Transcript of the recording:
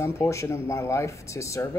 Some portion of my life to service.